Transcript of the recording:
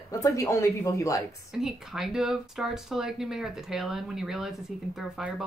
That's like the only people he likes. And he kind of starts to like Numair at the tail end when he realizes he can throw fireballs.